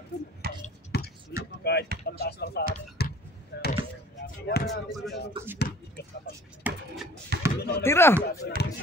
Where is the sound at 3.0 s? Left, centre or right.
Left.